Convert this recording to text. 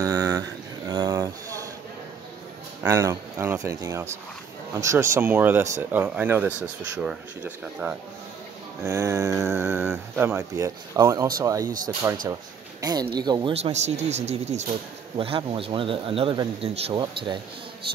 I don't know. I don't know if anything else. I'm sure some more of this. Oh, I know this is for sure. She just got that. That might be it. Oh, and also I used the carding table. And you go, where's my CDs and DVDs? Well, what happened was another vendor didn't show up today.